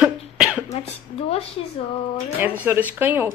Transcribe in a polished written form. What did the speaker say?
Duas tesouras. Essa tesoura de canhoto.